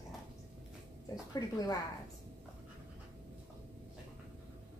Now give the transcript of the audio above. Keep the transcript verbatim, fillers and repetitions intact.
Those pretty blue eyes.